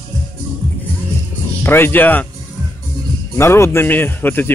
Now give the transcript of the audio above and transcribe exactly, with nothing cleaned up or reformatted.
Пройдя народными вот этими.